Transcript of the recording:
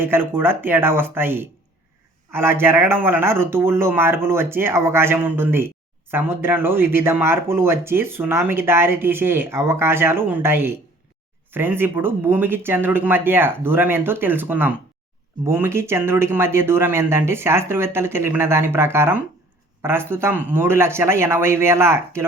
కూడా తేడా వస్తాయి. అలా జరగడం వలన ఋతువుల్లో మార్పులు వచ్చే అవకాశం ఉంటుంది. సముద్రంలో వివిధ మార్పులు వచ్చి సునామీకి దారి తీసే అవకాశాలు ఉంటాయి. ఫ్రెండ్స్, ఇప్పుడు భూమికి చంద్రుడికి మధ్య దూరం ఎంతో తెలుసుకుందాం. భూమికి చంద్రుడికి మధ్య దూరం ఎంతంటే శాస్త్రవేత్తలు తెలిపిన దాని ప్రకారం ప్రస్తుతం 3,80,000.